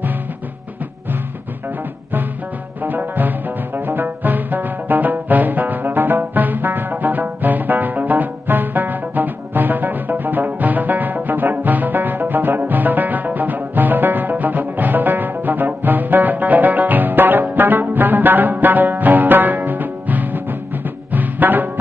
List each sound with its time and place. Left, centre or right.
2.8 s music: right